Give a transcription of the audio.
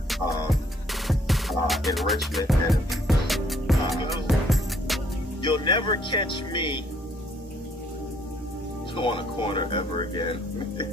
Enrichment and abuse. You'll never catch me on a corner ever again.